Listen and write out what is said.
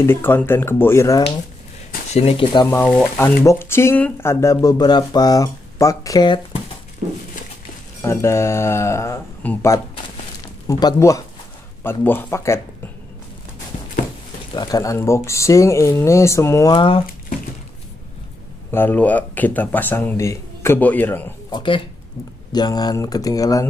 Di konten Kebo Ireng. Sini kita mau unboxing, ada beberapa paket, ada empat buah paket. Kita akan unboxing ini semua, lalu kita pasang di Kebo Ireng. Oke, jangan ketinggalan.